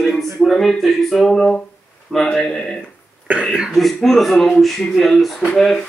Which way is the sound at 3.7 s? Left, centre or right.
Centre.